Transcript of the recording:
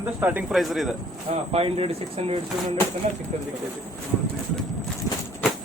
Starting price ರೀ ಇದು. ಹಾಂ, 500, 600, 700 ತನಕ ಸಿಗ್ತದೆ. ನೋಡಿ ಸ್ನೇಹಿತರೆ.